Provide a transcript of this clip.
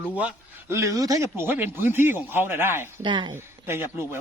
รั้วหรือถ้าจะปลูกให้เป็นพื้นที่ของเขาน่ะได้ ได้ แต่อย่าปลูกแบบ